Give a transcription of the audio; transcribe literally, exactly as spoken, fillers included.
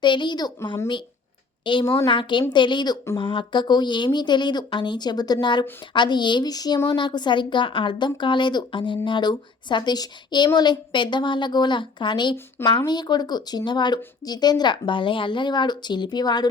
తెలీదు మమ్మీ. ఏమో నాకేం తెలీదు, మా అక్కకు ఏమీ తెలీదు అని చెబుతున్నారు. అది ఏ విషయమో నాకు సరిగ్గా అర్థం కాలేదు అని అన్నాడు సతీష్. ఏమోలే పెద్దవాళ్ళ గోల, కానీ మామయ్య కొడుకు చిన్నవాడు జితేంద్ర భలే అల్లరివాడు, చిలిపివాడు.